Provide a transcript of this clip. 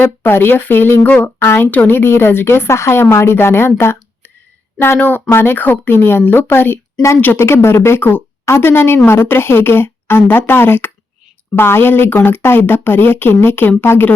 ಪರಿಯ ಫೀಲಿಂಗು ಆಂಟೋನಿ ಧೀರಜ್ಗೆ ಸಹಾಯ ಮಾಡಿದಾನೆ ಅಂತ. ನಾನು ಮನೆಗೆ ಹೋಗ್ತೀನಿ ಅಂದ್ಲು ಪರಿ. ನನ್ ಜೊತೆಗೆ ಬರಬೇಕು, ಅದನ್ನ ನೀನ್ ಮರೆತ್ರೆ ಹೇಗೆ ಅಂದ ತಾರಕ್. ಬಾಯಲ್ಲಿ ಗೊಣಗ್ತಾ ಇದ್ದ ಪರಿಯ ಕೆನ್ನೆ ಕೆಂಪಾಗಿರೋ.